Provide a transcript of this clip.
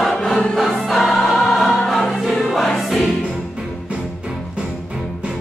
Blue star, do I see?